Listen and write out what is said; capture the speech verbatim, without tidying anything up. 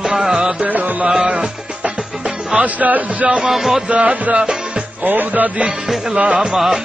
Ladela. Aşar cama modada ovda dikelama.